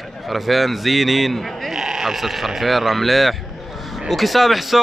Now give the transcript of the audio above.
خرفان زينين، خمسة خرفان راه ملاح. وكي صابح السوق.